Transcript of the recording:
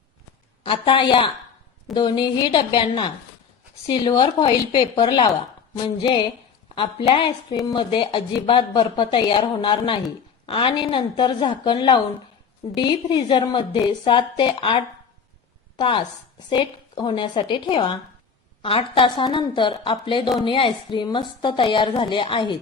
आता या दोन्हीही डब्यांना silver foil paper लावा, म्हणजे आपल्या आईस्क्रीममध्ये अजिबात बर्फ तयार होणार नाही. आणि नंतर झाकण लावून डीप फ्रीझरमध्ये 7 ते 8 तास सेट होण्यासाठी ठेवा. 8 तासानंतर आपले दोन्ही आईस्क्रीम मस्त तयार झाले आहेत.